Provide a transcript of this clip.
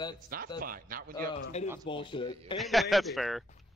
It's not fine. Not when you have two It is bullshit. And That's fair.